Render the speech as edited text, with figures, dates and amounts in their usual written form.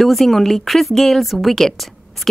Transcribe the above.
Losing only Chris Gayle's wicket.